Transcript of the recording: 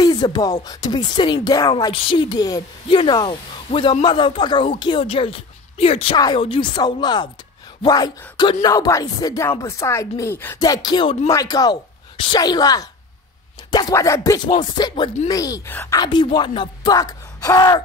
Feasible to be sitting down like she did, you know, with a motherfucker who killed your child you so loved, right? Could nobody sit down beside me that killed Michael? Shayla. That's why that bitch won't sit with me. I be wanting to fuck her.